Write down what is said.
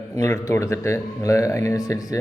നിങ്ങൾ എടുത്തു കൊടുത്തിട്ട് നിങ്ങൾ അതിനനുസരിച്ച്.